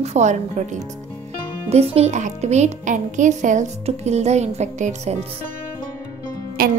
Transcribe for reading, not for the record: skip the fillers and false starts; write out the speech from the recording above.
Foreign proteins. This will activate NK cells to kill the infected cells. And